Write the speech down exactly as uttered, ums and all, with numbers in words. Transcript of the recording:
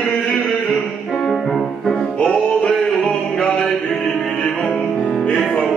All day long I biddy biddy bum. If I